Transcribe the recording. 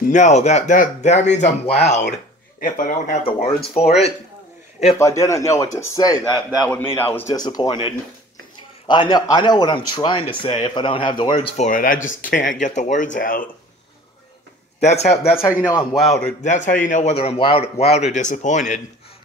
No, that means I'm wowed. If I don't have the words for it, if I didn't know what to say, that would mean I was disappointed. I know what I'm trying to say if I don't have the words for it. I just can't get the words out. That's how you know I'm wowed, or that's how you know whether I'm wowed or disappointed.